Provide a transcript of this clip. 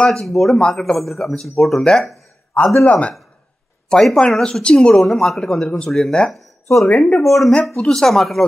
Logic board மார்க்கெட்டில் வந்திருக்கு அப்படின்னு சொல்லி போட்டிருந்தேன். அது இல்லாமல் 5.1 சுவிட்சிங் போர்டு ஒன்று மார்க்கெட்டுக்கு வந்திருக்குன்னு சொல்லியிருந்தேன். ஸோ ரெண்டு போர்டுமே புதுசாக மார்க்கெட்டில்.